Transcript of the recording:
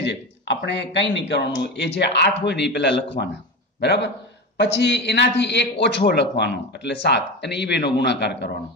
આપણે કંઈ નહીં કરવાનું, એ જે 8 હોય ને એ પેલા લખવાના, બરાબર? પછી એનાથી એક ઓછો લખવાનો એટલે 7, અને એ બેનો ગુણાકાર કરવાનો.